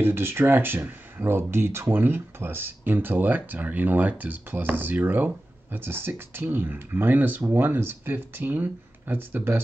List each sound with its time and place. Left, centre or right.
0.0 s speech: right